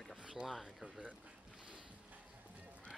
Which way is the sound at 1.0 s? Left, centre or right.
Right.